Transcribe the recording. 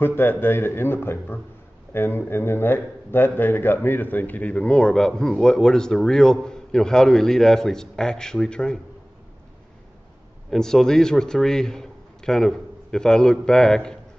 Put that data in the paper, and then that data got me to thinking even more about what is the real, how do elite athletes actually train? And so these were three kind of, if I look back,